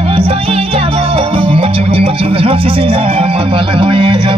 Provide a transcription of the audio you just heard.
মুচুক মুচুক হাসিস না, মাতাল হয়ে যাব।